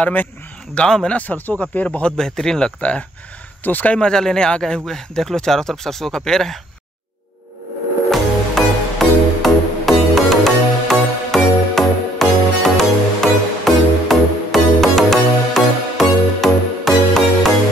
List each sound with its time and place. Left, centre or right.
0.0 s speech: left
0.8 s speech: centre
1.1 s speech: left
2.1 s speech: centre
2.8 s speech: left
3.9 s speech: centre
8.1 s music: centre